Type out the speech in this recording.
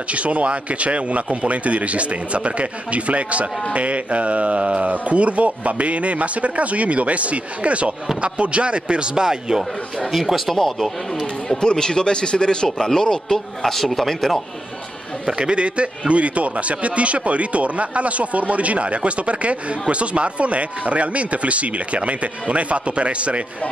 Ci sono anche, c'è una componente di resistenza, perché G-Flex è curvo, va bene, ma se per caso io mi dovessi, che ne so, appoggiare per sbaglio in questo modo, oppure mi ci dovessi sedere sopra, l'ho rotto? Assolutamente no. Perché vedete, lui ritorna, si appiattisce e poi ritorna alla sua forma originaria. Questo perché questo smartphone è realmente flessibile, chiaramente non è fatto per essere